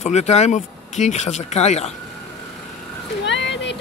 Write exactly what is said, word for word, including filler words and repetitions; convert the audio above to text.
From the time of King Hezekiah. Why are they